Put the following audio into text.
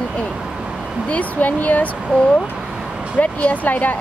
This 1 years old red ear slider.